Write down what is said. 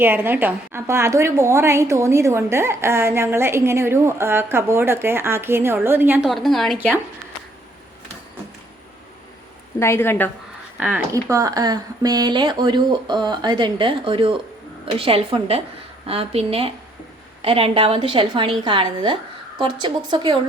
ആയിരുന്നു കേട്ടോ. അപ്പോൾ അതൊരു ബോറായി തോന്നിയത് കൊണ്ട് ഞങ്ങൾ ഇങ്ങനെ ഒരു കബോർഡൊക്കെ ആക്കിയെന്നേ ഉള്ളൂ. ഇത് ഞാൻ തുറന്ന് കാണിക്കാം. ഇതാ ഇത് കണ്ടോ. ഇപ്പോൾ മേലെ ഒരു ഇതുണ്ട്, ഒരു ഷെൽഫുണ്ട്. പിന്നെ രണ്ടാമത്തെ ഷെൽഫാണ് ഈ കാണുന്നത്. കുറച്ച് ബുക്സൊക്കെ ഉള്ളൂ.